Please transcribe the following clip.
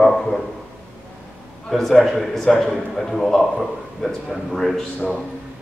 Output. But it's actually a dual output that's been bridged, so.